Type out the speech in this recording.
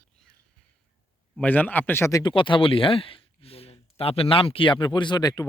ভাইজান, আপনার সাথে একটু কথা বলি, হ্যাঁ? তা আপনার নাম কি, আপনার পরিচয়টা একটু।